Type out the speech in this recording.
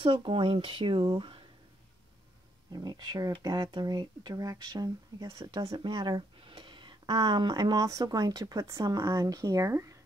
Also going to make sure I've got it the right direction. I guess it doesn't matter. I'm also going to put some on here.